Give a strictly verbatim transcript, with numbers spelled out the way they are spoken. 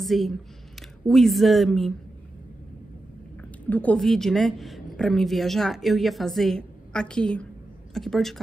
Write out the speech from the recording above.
O exame do Covid, né, pra mim viajar, eu ia fazer aqui, aqui perto de casa.